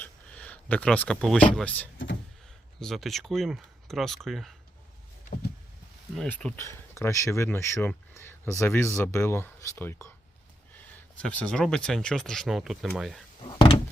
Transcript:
Де краска получилась, затичкуємо краскою. Ну і тут краще видно, що завіс забило в стойку. Це все зробиться, нічого страшного тут немає.